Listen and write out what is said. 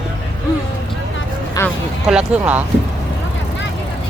อ้าวคนละครึ่งเหรอ?